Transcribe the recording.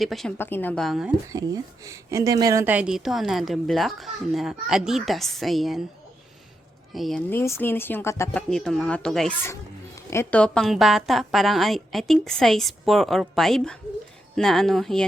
Pa siyang pakinabangan. Ayan. And then, meron tayo dito another black na Adidas. Ayan. Ayan. Linis-linis yung katapat nito mga to, guys. Ito, pang bata. Parang I think size 4 or 5 na ano, yan.